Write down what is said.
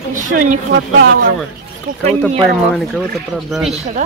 Еще не хватало. Кого-то поймали, кого-то продали. Тысяча, да?